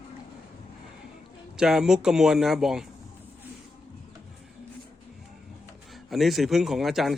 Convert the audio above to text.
จะมุกกระมวลนะบอง อันนี้สีพึ่งของอาจารย์